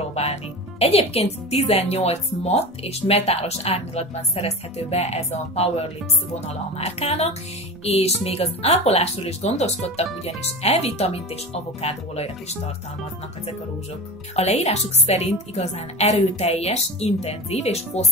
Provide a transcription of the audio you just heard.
Próbálni. Egyébként 18 matt és metálos árnyalatban szerezhető be ez a Power Lips vonala a márkának, és még az ápolásról is gondoskodtak, ugyanis E-vitamint és avokádóolajat is tartalmaznak ezek a rúzsok. A leírásuk szerint igazán erőteljes, intenzív és hosszú